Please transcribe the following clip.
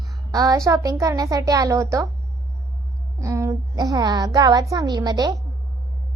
Shopping करण्यासाठी आलो होतो ह्या गावात सांगलीमध्ये.